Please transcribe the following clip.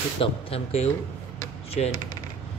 Tiếp tục tham cứu trên.